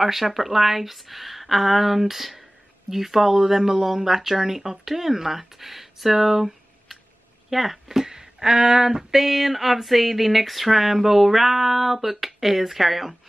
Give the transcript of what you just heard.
our separate lives, and you follow them along that journey of doing that. So yeah. And then obviously the next Rainbow Rowell book is Carry On.